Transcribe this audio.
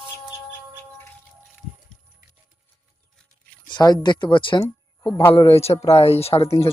Size দেখতে পাচ্ছেন খুব ভালো রয়েছে, প্রায় 350।